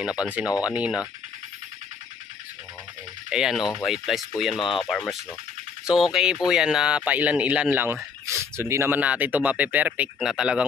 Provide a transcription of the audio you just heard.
Napansin ako kanina. So, ayan oh, white flies po yan mga farmers, no. So okay po yan na pailan-ilan lang. So hindi naman natin ito mape-perfect na talagang.